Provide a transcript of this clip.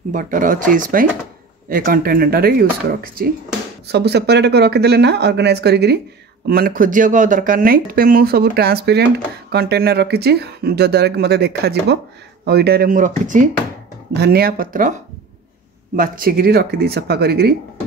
Butter ଆଉ ଚିଜ୍ ପାଇଁ ଏ କଣ୍ଟେନରଟାରେ use କରି ରଖିଛି। ସବୁ ସେପାରେଟ୍ କରି ରଖିଦେଲେ ନା, ଅର୍ଗାନାଇଜ୍ କରିକିରି ମାନେ ଖୋଜିବାକୁ ଆଉ ଦରକାର ନାହିଁ। ସେଥିପାଇଁ ମୁଁ ସବୁ ଟ୍ରାନ୍ସପେରେଣ୍ଟ କଣ୍ଟେନର ରଖିଛି, ଯଦ୍ୱାରା କି ମୋତେ ଦେଖାଯିବ। ଆଉ ଏଇଟାରେ ମୁଁ ରଖିଛି ଧନିଆ ପତ୍ର, ବାଛିକିରି ରଖିଦେଇ ସଫା କରିକିରି।